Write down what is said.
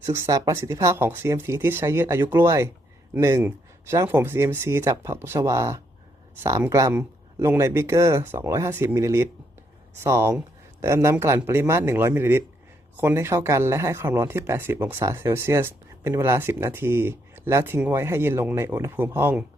ศึกษาประสิทธิภาพของ CMC ที่ใช้ยืดอายุกล้วย 1. ชั่งผง CMC จากผักตบชวา 3 กรัม ลงในบีกเกอร์ 250 มิลลิลิตร 2. เติมน้ำกลั่นปริมาตร 100 มิลลิลิตร คนให้เข้ากันและให้ความร้อนที่ 80 องศาเซลเซียส เป็นเวลา 10 นาที แล้วทิ้งไว้ให้เย็นลงในอุณหภูมิห้อง